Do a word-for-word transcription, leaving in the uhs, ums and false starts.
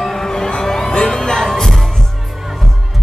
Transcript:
Living life.